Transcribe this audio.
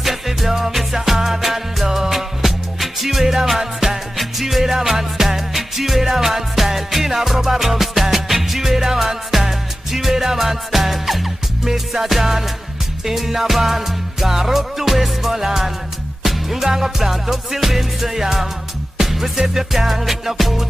Say fi blow, Mr. Organ blow. She wear a man style, she wear a man style, she wear a man style, in a rubber rub style. She wear a man style, she wear a man style. Mr. John in a van, gone up to Westmoreland. Him gonna go plant up Sylvester yam. Me say if you can't get no food.